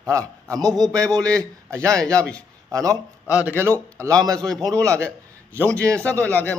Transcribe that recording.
ဟာ အမုန့်ဖိုးပဲဖိုးလေး ရရင်ရပြီနော်။ တကယ်လို့ လာမယ်ဆိုရင် ဖုန်းထိုးလာခဲ့၊ ယုံကြည်ဆက်သွယ်လာခဲ့။